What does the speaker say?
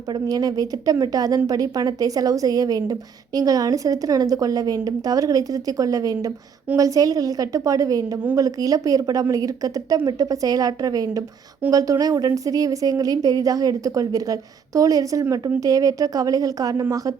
எனவே திட்டமிட்டு அதன்படி பணத்தை செலவு செய்ய வேண்டும். நீங்கள் அனுசரித்து நடந்து கொள்ள வேண்டும். தவறுகளை திருத்திக் கொள்ள வேண்டும். உங்கள் செயல்களில் கட்டுப்பாடு வேண்டும். உங்களுக்கு இழப்பு ஏற்படாமல் இருக்க திட்டமிட்டு செயலாற்ற வேண்டும். உங்கள் துணையுடன் சிறிய விஷயங்களையும் பெரிதாக எடுத்துக்கொள்வீர்கள். தோல் எரிச்சல் மற்றும் தேவையற்ற கவலைகள் காரணமாக.